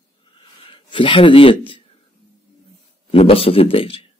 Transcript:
في الحالة ديت نبسط الدايرة.